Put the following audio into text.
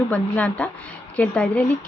ಬಂದಿಲ್ಲ ಅಂತ ಕೇಳ್ತಾ ಇದ್ದರೆ ಇಲ್ಲಿ.